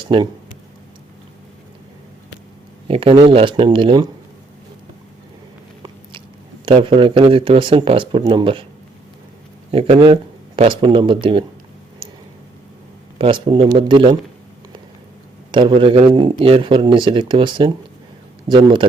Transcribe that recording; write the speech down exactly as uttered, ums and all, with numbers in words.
Name, এখানে last name দিলাম। তারপর এখানে দেখতে পাচ্ছেন পাসপোর্ট নাম্বার, এখানে পাসপোর্ট নাম্বার দিবেন। পাসপোর্ট নাম্বার দিলাম। তারপর এখানে এরপর নিচে দেখতে পাচ্ছেন জন্ম তারিখ।